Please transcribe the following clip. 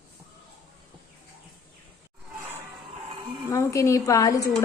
നമുക്കിനി ഈ പാല്.